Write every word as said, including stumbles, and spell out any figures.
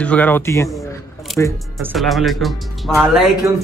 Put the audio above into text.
वगैरह होती हैं। अस्सलाम वालेकुम। वालेकुम।